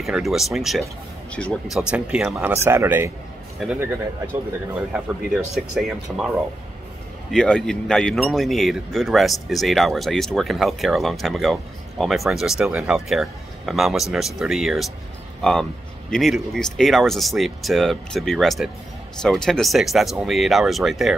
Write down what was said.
Her do a swing shift. She's working till 10 p.m. on a Saturday, and then they're gonna, I told you they're gonna have her be there 6 a.m. tomorrow. Now you normally need good rest is 8 hours. I used to work in healthcare a long time ago. All my friends are still in healthcare. My mom was a nurse for 30 years. You need at least 8 hours of sleep to be rested. So 10 to 6, that's only 8 hours right there.